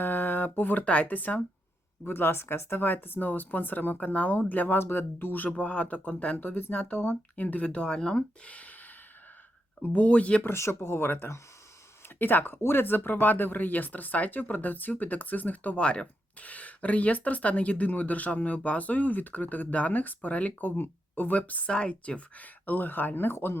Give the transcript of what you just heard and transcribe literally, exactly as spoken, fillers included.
Повертайтеся, будь ласка, ставайте знову спонсорами каналу. Для вас буде дуже багато контенту відзнятого індивідуально, бо є про що поговорити. І так, уряд запровадив реєстр сайтів продавців підакцизних товарів. Реєстр стане єдиною державною базою відкритих даних з переліком веб-сайтів легальних онлайн.